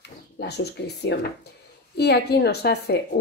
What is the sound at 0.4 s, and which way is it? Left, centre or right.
A woman's voice, left.